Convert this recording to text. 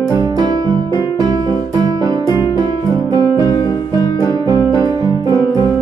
(no speech)